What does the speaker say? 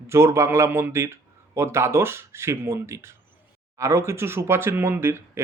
জোড় বাংলা মন্দির ও দ্বাদশ শিব মন্দির। আরও কিছু সুপ্রাচীন মন্দির।